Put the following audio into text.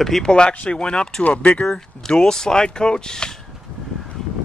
The people actually went up to a bigger dual slide coach.